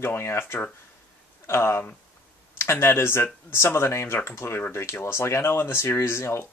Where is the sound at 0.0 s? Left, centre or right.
Left.